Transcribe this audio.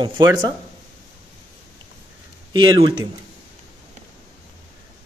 Con fuerza. Y el último.